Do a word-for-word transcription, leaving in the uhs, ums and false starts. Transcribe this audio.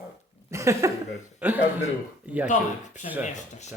Każdy ruch. Ja się Tomek przemieszcza się.